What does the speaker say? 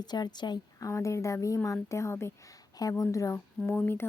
বিচার চাই, আমাদের দাবি মানতে হবে। হ্যাঁ বন্ধুরা, মৌমিতা।